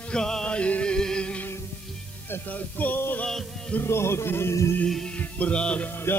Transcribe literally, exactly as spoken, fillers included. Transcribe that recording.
Каин, это голос крови, брат.